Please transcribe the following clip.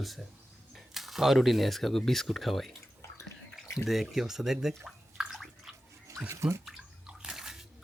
পাউরুটি নিয়ে আজকে ওকে বিস্কুট খাওয়াই। দেখ কি অবস্থা, দেখ দেখ। না?